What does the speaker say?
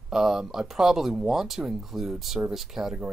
I probably want to include service category.